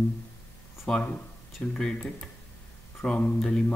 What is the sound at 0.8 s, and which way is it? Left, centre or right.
Speech, centre.